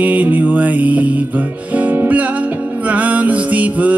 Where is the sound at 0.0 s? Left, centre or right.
Right.